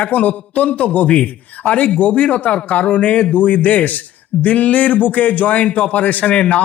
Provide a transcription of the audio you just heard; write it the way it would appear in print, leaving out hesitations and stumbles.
এখন অত্যন্ত গভীর। আর এই গভীরতার কারণে দুই দেশ দিল্লির বুকে জয়েন্ট অপারেশনে না।